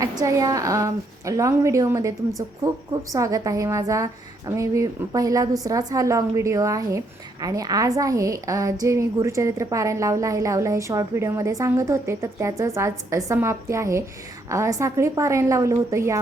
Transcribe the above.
आजच्या या लाँग व्हिडिओमध्ये तुमचं खूप खूप स्वागत आहे. माझा मे बी पहिला दुसराच हा लाँग व्हिडिओ आहे आणि आज आहे जे मी गुरुचरित्र पारायण लावलं आहे शॉर्ट व्हिडिओमध्ये सांगत होते, तर त्याचंच आज समाप्ती आहे. साखळी पारायण लावलं होतं या.